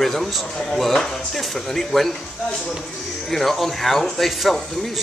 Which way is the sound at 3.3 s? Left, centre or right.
Centre.